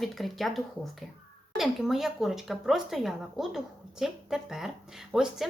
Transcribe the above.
Відкриття духовки. Годинки моя курочка простояла у духовці. Тепер ось цим.